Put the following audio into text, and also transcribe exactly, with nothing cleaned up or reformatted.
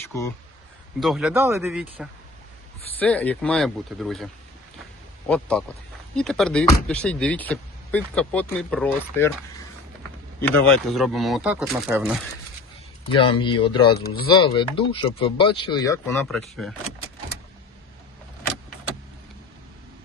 Доглядали, дивіться. Все як має бути, друзі. От так от. І тепер дивіться, пішліть, дивіться підкапотний простір. І давайте зробимо отак от, напевно. Я вам її одразу заведу, щоб ви бачили, як вона працює.